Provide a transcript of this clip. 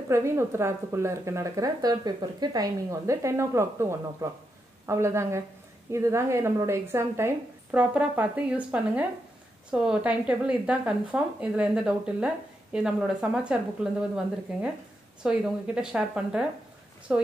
பிரவீன் உத்தரார்த்துக்குள்ளே இருக்க நடக்கிற தேர்ட் பேப்பருக்கு டைமிங் வந்து 10 o'clock to 1 o'clock. அவ்வளோதாங்க. இதுதாங்க நம்மளோட எக்ஸாம் டைம். ப்ராப்பராக பார்த்து யூஸ் பண்ணுங்கள். So time table இதுதான் கன்ஃபார்ம், இதில் எந்த டவுட் இல்லை. இது நம்மளோட சமாச்சார் புக்கிலேருந்து வந்து வந்திருக்குங்க. ஸோ இது உங்ககிட்ட ஷேர் பண்ணுறேன். ஸோ.